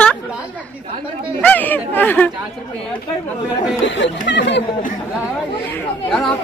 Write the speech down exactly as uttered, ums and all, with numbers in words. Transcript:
पचास रुपए। यार आप।